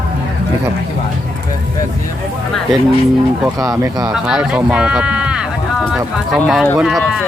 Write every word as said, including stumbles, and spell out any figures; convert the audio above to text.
นี่ครับ เป็นพ่อค้าแม่ค้าขายข้าวเมาครับ ครับข้าวเมาเพิ่นครับ